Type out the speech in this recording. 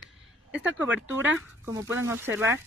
Esta cobertura, como pueden observar,